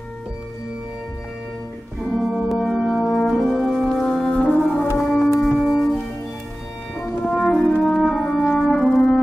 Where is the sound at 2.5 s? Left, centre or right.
Centre.